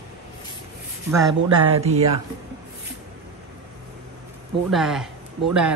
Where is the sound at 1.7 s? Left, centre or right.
Centre.